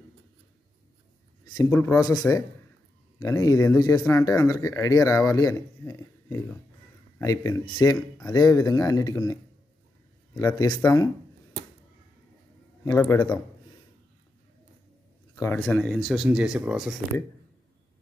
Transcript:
Simple ప్రాసెసే, కానీ ఇది ఎందుకు చేస్తున్నా అంటే అందరికీ ఐడియా రావాలి అని. ఇదిగో అయిపోయింది. సేమ్ అదే విధంగా అన్నిటికీ ఉన్నాయి. ఇలా తీస్తాము, ఇలా పెడతాం. కార్డ్స్ అనేవి ఇన్సర్షన్ చేసే ప్రాసెస్ ఇది.